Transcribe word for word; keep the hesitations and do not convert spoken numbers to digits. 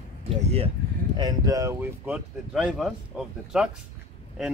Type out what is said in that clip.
You're here. And uh, we've got the drivers of the trucks. And